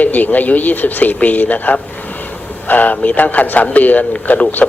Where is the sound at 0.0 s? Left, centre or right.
Left.